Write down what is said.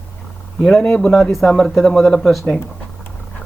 ಏಳನೇ ಬುನಾದಿ ಸಾಮರ್ಥ್ಯದ ಮೊದಲ ಪ್ರಶ್ನೆ.